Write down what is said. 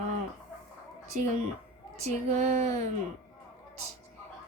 지금.